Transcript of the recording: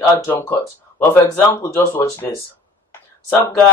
Without jump cuts. But for example, just watch this. Sabga.